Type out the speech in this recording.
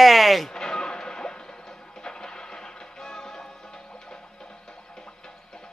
ーイ。